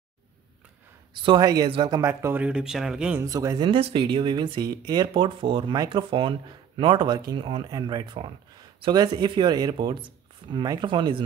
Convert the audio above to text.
So hi guys, welcome back to our YouTube channel again. So guys, in this video we will see AirPod 4 microphone not working on Android phone. So guys, if your AirPods microphone is